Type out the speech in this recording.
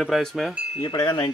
Price में है? ये पड़ेगा 90।